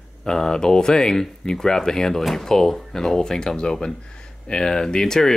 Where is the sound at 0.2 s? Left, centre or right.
Centre.